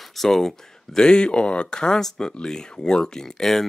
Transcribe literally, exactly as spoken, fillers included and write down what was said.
So they are constantly working, and